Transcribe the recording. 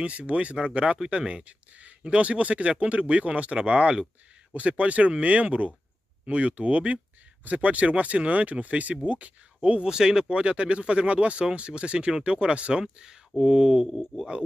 Vou ensinar gratuitamente. Então, se você quiser contribuir com o nosso trabalho, você pode ser membro no YouTube, você pode ser um assinante no Facebook, ou você ainda pode até mesmo fazer uma doação, se você sentir no teu coração o